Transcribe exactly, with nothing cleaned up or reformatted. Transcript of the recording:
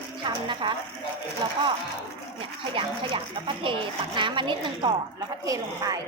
ทำนะคะ แล้วก็ เนี่ยขยำขยำแล้วก็เทตักน้ำมานิดนึงก่อน แล้วก็เทลงไป